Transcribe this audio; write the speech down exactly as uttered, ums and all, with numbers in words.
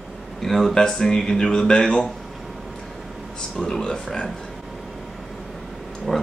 You know the best thing you can do with a bagel? Split it with a friend. Or